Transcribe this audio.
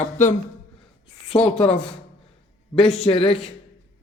Yaptım. Sol taraf 5 çeyrek.